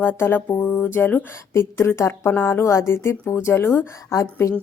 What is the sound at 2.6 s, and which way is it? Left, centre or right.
A woman's voice, left.